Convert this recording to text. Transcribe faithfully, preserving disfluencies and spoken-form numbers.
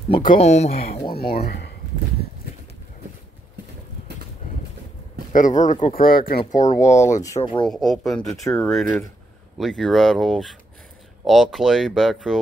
Macomb, one more. Had a vertical crack in a poured wall and several open, deteriorated, leaky rod holes. All clay backfilled.